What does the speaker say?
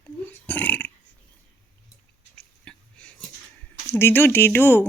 দিদু দিদু।